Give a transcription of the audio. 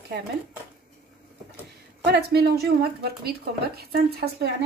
كامل. Voilà، تميلونجيهم هكا برك بيدكم برك حتى تحصلوا يعني.